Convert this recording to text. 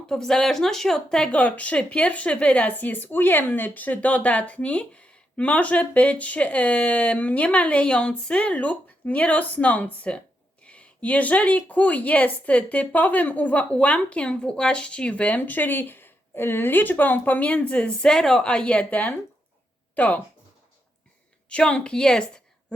To w zależności od tego, czy pierwszy wyraz jest ujemny, czy dodatni, może być niemalejący lub nierosnący. Jeżeli Q jest typowym ułamkiem właściwym, czyli liczbą pomiędzy 0 a 1, to ciąg jest